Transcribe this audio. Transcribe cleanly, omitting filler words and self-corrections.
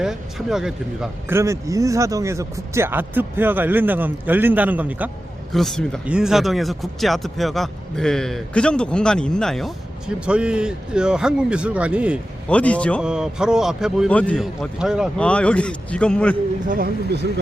참여하게 됩니다. 그러면 인사동에서 국제 아트페어가 열린다는 겁니까? 그렇습니다. 인사동에서 국제 아트페어가 네. 그 정도 공간이 있나요? 지금 저희 한국미술관이 어디죠? 바로 앞에 보이는 어디요? 어디? 이 바로 아, 여기 이 건물. 인사동 한국미술관.